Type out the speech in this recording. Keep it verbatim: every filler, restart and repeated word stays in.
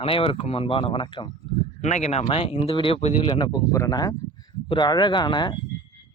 அனைவருக்கும் அன்பான வணக்கம். இன்றைக்கி நாம் இந்த வீடியோ பதிவில் என்ன பார்க்க போகிறோன்னா, ஒரு அழகான.